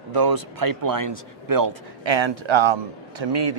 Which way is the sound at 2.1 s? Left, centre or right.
Right.